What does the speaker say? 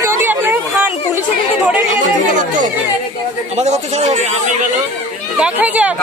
যদি আপনারা খান, পুলিশে কিন্তু ধরে নিয়ে যাবে। আমাদের কত দেখা যাক।